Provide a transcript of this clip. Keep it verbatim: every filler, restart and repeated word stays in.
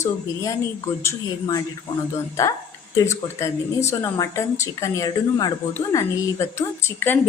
So biryani ಗೊಜ್ಜು ಹೇಗೆ ಮಾಡಿಟ್ಕೊಳೋದು ಅಂತ ತಿಳಿಸ್ಕೊಡ್ತಾ ಇದ್ದೀನಿ. ಸೊ ನಾವು ಮಟನ್, ಚಿಕನ್ ಎರಡೂ ಮಾಡ್ಬೋದು. ನಾನು ಇಲ್ಲಿ ಇವತ್ತು ಚಿಕನ್.